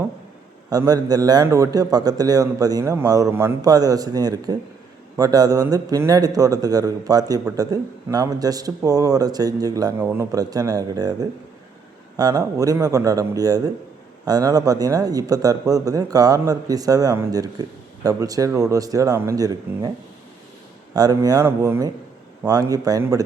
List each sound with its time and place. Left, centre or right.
0.7 s speech: centre
20.9 s speech: centre